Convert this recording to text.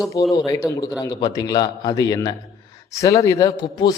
போல் ஒரு ஐட்டம் கொடுக்குறாங்க பார்த்தீங்களா, அது என்ன? சிலர் இதை குப்பூஸ்.